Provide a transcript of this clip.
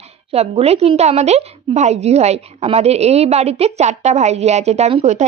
সবগুলোই কিন্তু আমাদের ভাইঝি হয়। আমাদের এই বাড়িতে চারটা ভাইঝি আছে। তো আমি কোথায়।